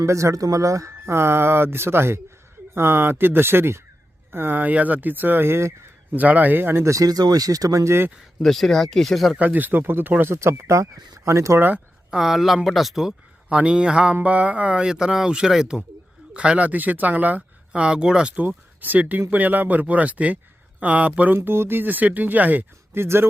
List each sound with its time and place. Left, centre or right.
0.0 s speech: right
6.1 s speech: right
6.8 s speech: right
7.9 s speech: right
8.4 s speech: centre
9.4 s speech: right
10.3 s speech: right
11.3 s speech: right
12.1 s speech: centre
13.5 s speech: centre
18.4 s speech: right
21.3 s speech: right
23.0 s speech: right